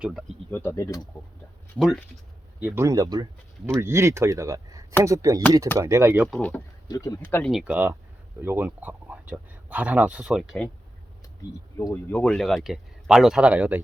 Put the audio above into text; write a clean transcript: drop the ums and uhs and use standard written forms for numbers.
여기다 내려놓고, 물, 이게 물입니다. 물 2리터에다가 생수병 2리터병. 내가 이게 옆으로 이렇게 하면 헷갈리니까 요건 과산화수소 이렇게 요걸 내가 이렇게 말로 사다가 여기다.